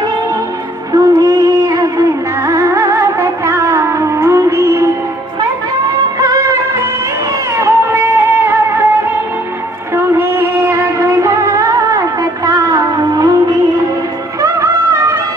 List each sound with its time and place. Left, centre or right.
0.9 s music: right
6.1 s music: right
7.5 s music: right
9.9 s music: right
12.4 s a sound: right
14.4 s music: right